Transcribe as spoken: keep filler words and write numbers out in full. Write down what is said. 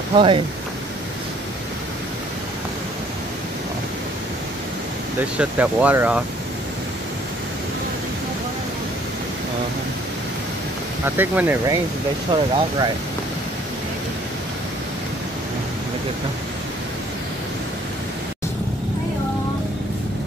Hi. They shut that water off. Uh-huh. I think when it rains, they shut it off, right? Look at them.